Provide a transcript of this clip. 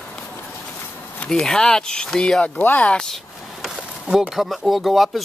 The hatch, the glass will go up as